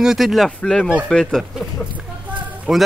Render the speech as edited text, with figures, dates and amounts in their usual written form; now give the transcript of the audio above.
Communauté de la flemme en fait. On a